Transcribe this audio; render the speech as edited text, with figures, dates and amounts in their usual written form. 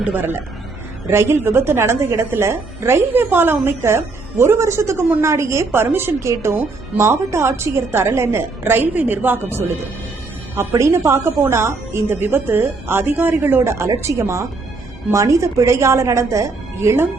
வரல. ரயில் விபத்து நடந்த இடத்துல ரயில்வே பாலம் அமைக்க ஒரு வருஷத்துக்கு முன்னாடியே பர்மிஷன் கேட்டும் மாவட்ட ஆட்சியர் தரலன்னு ரயில்வே நிர்வாகம் சொல்லுது. அப்படின்னு பார்க்க போனா இந்த விபத்து அதிகாரிகளோட அலட்சியமா, மனித பிழையால நடந்த இளம்